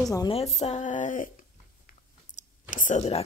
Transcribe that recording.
On that side so that I